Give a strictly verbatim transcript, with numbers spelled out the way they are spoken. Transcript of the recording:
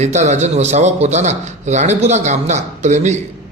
નીતા રાજન વસાવા પોતાના રાણીપુરા ગામના પ્રેમી.